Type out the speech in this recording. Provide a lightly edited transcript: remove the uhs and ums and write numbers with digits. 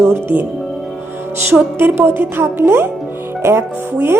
দিন। সত্যের পথে থাকলে এক ফুয়ে।